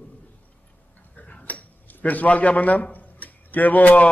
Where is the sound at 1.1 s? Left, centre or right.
Left.